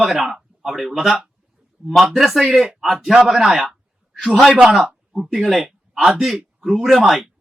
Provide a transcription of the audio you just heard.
അധ്യാപകരാണ് അവിടെയുള്ളത്. മദ്രസയിലെ അധ്യാപകനായ ഷുഹൈബാണ് കുട്ടികളെ അതിക്രൂരമായി